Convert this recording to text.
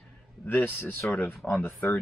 This is sort of on the third